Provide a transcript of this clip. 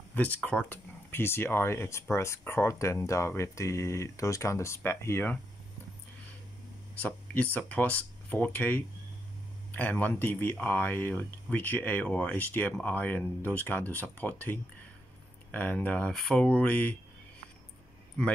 This card, PCI Express card, and with those kind of spec here. So it supports 4K and 1 DVI, VGA or HDMI and those kind of supporting, and fully.